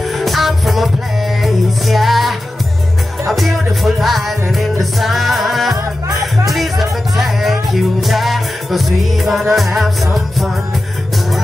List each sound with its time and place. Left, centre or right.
0.2 s music: centre